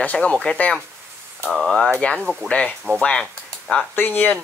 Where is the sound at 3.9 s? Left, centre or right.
Left.